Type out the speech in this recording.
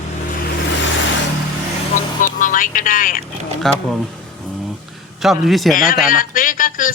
วงกลมมาไว้ก็ได้อะ ครับผมชอบเป็นพิเศษ แต่ถ้า นะอาจารย์นะ เวลาซื้อก็คือ